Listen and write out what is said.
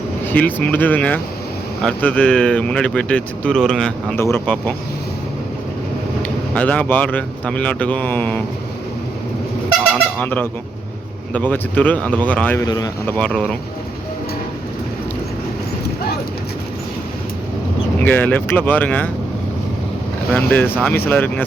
Hills முடிஞ்சதுங்க. அடுத்தது முன்னாடி போயிட்டு சித்தூர் வருங்க. அந்த ஊரை பார்ப்போம். அதுதாங்க பார்டரு தமிழ்நாட்டுக்கும் ஆந்திராவுக்கும். இந்த பக்கம் சித்தூர், அந்த பக்கம் ராயவேல் வருங்க. அந்த பார்டர் வரும். இங்கே லெஃப்டில் பாருங்கள், ரெண்டு சாமி சிலை இருக்குங்க.